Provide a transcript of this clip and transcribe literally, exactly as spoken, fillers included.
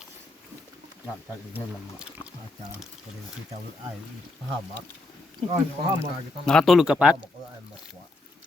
Ay, pahamak. Nakatulog ka, Pat? Pahamak ay makwa.